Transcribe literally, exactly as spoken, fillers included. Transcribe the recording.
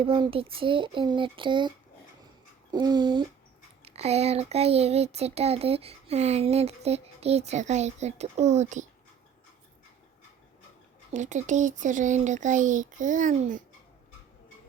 പൊന്തിച്ച് എന്നിട്ട് ഉം, അയാൾ കൈ വെച്ചിട്ട് അത് ഞാനെടുത്ത് ടീച്ചർ കൈക്കെടുത്ത് ഊതി. എന്നിട്ട് ടീച്ചർ എന്റെ കൈക്ക് വന്ന്.